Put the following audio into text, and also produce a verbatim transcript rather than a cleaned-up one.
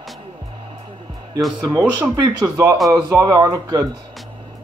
Jel se motion picture zo, zove ono kad...